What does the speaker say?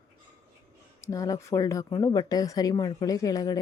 4 fold ಹಾಕ್ಕೊಂಡು ಬಟ್ಟೆ ಸರಿ ಮಾಡ್ಕೊಳ್ಳಿ ಕೆಳಗಡೆ.